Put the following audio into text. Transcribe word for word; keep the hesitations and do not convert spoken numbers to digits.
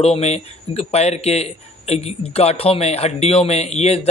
में, पैर के गांठों में, हड्डियों में ये।